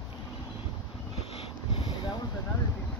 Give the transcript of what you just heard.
That was another thing.